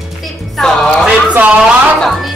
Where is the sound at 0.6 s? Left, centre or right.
Centre.